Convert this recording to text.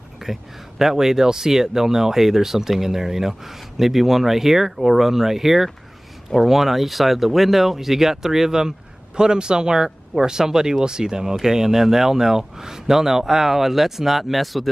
Okay, that way they'll see it, they'll know, hey, there's something in there, you know. Maybe one right here, or one right here, or one on each side of the window. If you got three of them, put them somewhere where somebody will see them, okay? And then they'll know, oh, let's not mess with this.